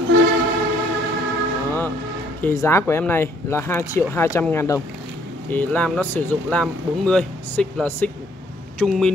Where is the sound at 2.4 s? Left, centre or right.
Centre.